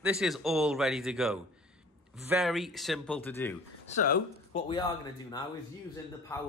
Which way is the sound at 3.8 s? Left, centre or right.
Left.